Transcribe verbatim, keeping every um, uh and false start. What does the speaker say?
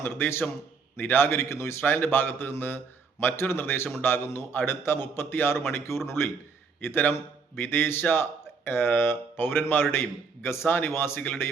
നിർദ്ദേശം നിരാകരിക്കുന്നു. ഇസ്രായേലിന്റെ ഭാഗത്ത് നിന്ന് മറ്റൊരു നിർദ്ദേശമുണ്ടാകുന്നു. അടുത്ത മുപ്പത്തിയാറ് മണിക്കൂറിനുള്ളിൽ ഇത്തരം വിദേശ പൗരന്മാരുടെയും ഗസ നിവാസികളുടെയും.